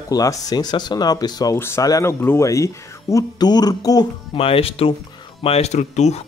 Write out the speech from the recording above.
Sensacional, pessoal. O Çalhanoğlu aí, o turco, maestro turco.